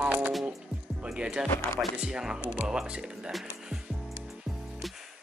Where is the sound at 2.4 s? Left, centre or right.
Right.